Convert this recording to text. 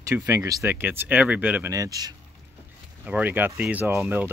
Two fingers thick, it's every bit of an inch. I've already got these all milled